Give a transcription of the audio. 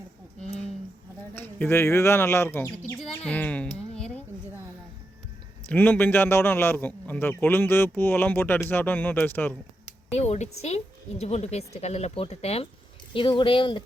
இதுதான் நல்லாயிருக்கும். இந்த பிஞ்சு தானே? ம். ஏறுங்க. இன்னும் பிஞ்சாக இருந்தால் கூட நல்லாயிருக்கும். அந்த கொழுந்து பூவெல்லாம் போட்டு அடிச்சு சாப்பிட்டா இன்னும் டேஸ்ட்டாக இருக்கும். ஒடிச்சு இஞ்சி பூண்டு பேஸ்ட்டு கல்லில் போட்டுட்டேன். இது கூடயே வந்துட்டு.